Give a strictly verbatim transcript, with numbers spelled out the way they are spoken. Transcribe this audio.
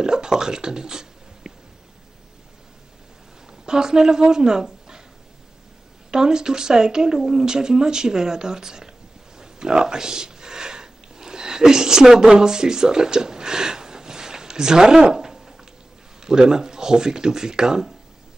Էլ ա փախել տնից։ Փախնելը ո՞րն ա։ Տանից դուրս ա եկել ու մինչև հիմա չի վերադարձել։ Այ, էս ինչ լավ բան ասիր, Զառա ջան։ Զառա, ուրեմն Հովիկն ու Վիկան։